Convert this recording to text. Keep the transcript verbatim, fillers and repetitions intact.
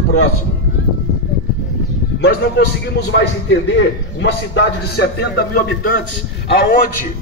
Próximo. Nós não conseguimos mais entender uma cidade de setenta mil habitantes, aonde